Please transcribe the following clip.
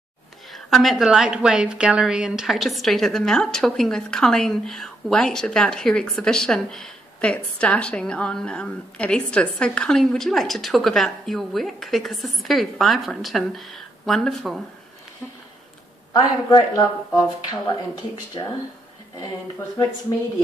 I'm at the Lightwave Gallery in Tota Street at the Mount talking with Colleen Waite about her exhibition that's starting on at Easter. So Colleen, would you like to talk about your work? Because this is very vibrant and wonderful. I have a great love of colour and texture, and with mixed media